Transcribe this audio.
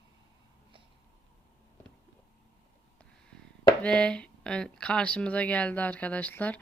Ve karşımıza geldi arkadaşlar.